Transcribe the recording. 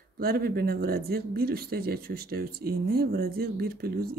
Bunları bir-birinə vuracağıq. 1 üstəgəl kökdə 3 i-ni vuracağıq 1 plus.